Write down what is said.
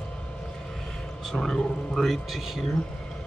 So we're gonna go right to here.